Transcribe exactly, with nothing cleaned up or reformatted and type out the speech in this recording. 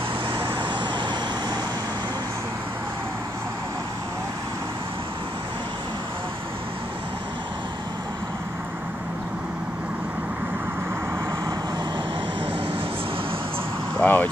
Wow,